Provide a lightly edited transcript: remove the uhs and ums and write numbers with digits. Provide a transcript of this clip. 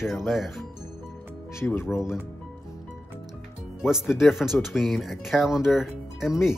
Share a laugh. She was rolling. What's the difference between a calendar and me?